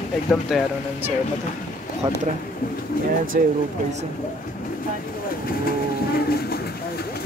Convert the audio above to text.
एकदम तयार हुनुहुन्छ, हेर्न त खतरा। यहाँ चाहिँ रोपवे छ।